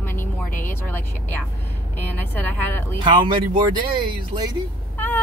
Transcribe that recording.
Many more days, or like, yeah. And I said I had at least... How many more days, lady?